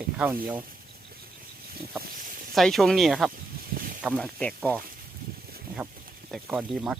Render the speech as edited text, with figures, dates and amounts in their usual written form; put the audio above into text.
ข้าวเหนียว นี่ครับใส่ช่วงนี้นะครับ กำลังแตกกอ นะครับ แตกกอดีมาก